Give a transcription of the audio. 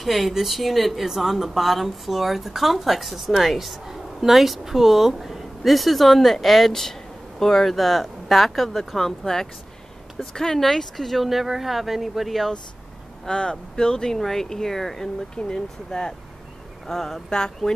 Okay, this unit is on the bottom floor. The complex is nice. Nice pool. This is on the edge or the back of the complex. It's kind of nice because you'll never have anybody else building right here and looking into that back window.